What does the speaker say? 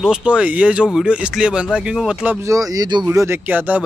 दोस्तों ये जो वीडियो इसलिए बन रहा है क्योंकि मतलब जो ये जो वीडियो देख के आता है।